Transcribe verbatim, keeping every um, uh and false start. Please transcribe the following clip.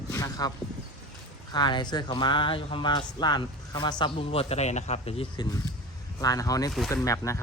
นะครับ ค่าใน search เข้ามาอยู่คำว่าร้านคำว่าทรัพย์รุ่งโรจน์ก็ได้นะครับเดี๋ยวที่ขึ้น ร้านเขาใน Google Map นะครับ.